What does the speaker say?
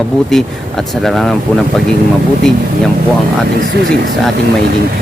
Mabuti at sa larangan po ng pagiging mabuti, yan po ang ating susi sa ating magiging